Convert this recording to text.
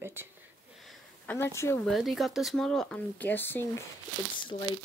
Bit. I'm not sure where they got this model. I'm guessing it's like